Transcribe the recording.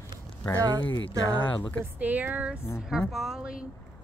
Right. Yeah, look The stairs are falling.